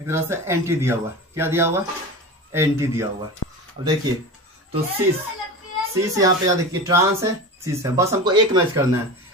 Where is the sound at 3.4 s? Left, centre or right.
Left.